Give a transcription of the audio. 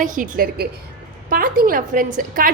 ஹீட்டில் இருக்குது. பார்த்தீங்களா ஃப்ரெண்ட்ஸ்?